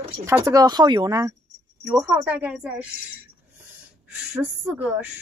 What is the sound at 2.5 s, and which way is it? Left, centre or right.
Speech, centre.